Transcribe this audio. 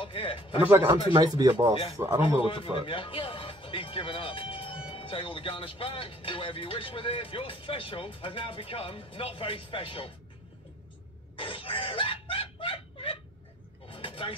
And I feel like I'm too nice to be a boss, so I don't know what the fuck. Yeah. He's given up. Take all the garnish back, do whatever you wish with it. Your special has now become not very special. Thanks.